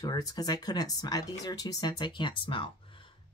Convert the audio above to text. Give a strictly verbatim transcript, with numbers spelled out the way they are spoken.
Because I couldn't smell. These are two scents I can't smell.